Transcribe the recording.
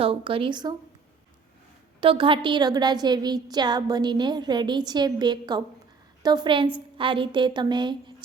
સર્વ કરીશું. તો ઘાટી રગડા જેવી ચા બનીને રેડી છે, 2 કપ. તો ફ્રેન્ડ્સ, આ રીતે તમે.